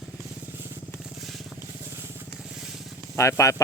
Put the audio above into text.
ไปไปไป